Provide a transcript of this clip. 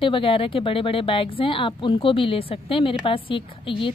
वगैरह के बड़े बड़े बैग्स हैं, आप उनको भी ले सकते हैं। मेरे पास ये